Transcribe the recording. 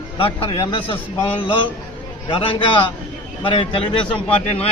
Doctor MSS భవన్లో ఘనంగా మరి తెలుగుదేశం పార్టీ.